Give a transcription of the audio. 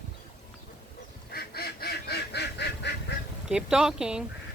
Keep talking.